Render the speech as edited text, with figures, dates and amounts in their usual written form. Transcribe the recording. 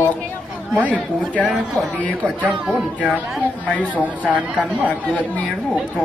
ไม้ปู๋จาก็ดี ก็จักป๊นจากตุ๊กข์ในสงสาร กันว่าเกิดมีรูปโ